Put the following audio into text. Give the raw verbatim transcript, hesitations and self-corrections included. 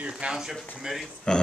Your township committee.